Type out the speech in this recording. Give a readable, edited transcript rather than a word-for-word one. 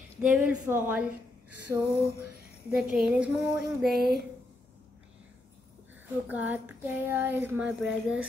They will fall. So the train is moving there. So Karthikeya is my brother.